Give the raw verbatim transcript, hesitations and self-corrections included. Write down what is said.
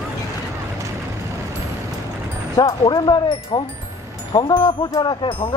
자, 오랜만에 건, 건강한 포즈 하나 할까요? 건강.